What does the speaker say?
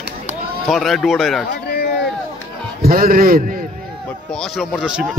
Third raid do or die raid. Third raid. भाई 5 number Jersey में।